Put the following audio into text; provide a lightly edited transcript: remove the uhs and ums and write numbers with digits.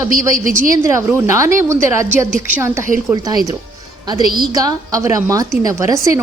BY Vijayendra ಅವರು ನಾನೇ ಮುಂದೆ ರಾಜ್ಯಾಧ್ಯಕ್ಷ ಅಂತ ಹೇಳ್ಕೊಳ್ತಾ ಇದ್ರು. ಆದರೆ ಈಗ ಅವರ ಮಾತಿನ ವರಸೆ.